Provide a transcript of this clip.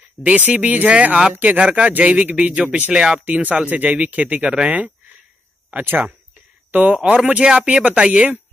देसी बीज है आपके घर का, जैविक बीज जो पिछले आप 3 साल से जैविक खेती कर रहे हैं। अच्छा, तो और मुझे आप ये बताइए।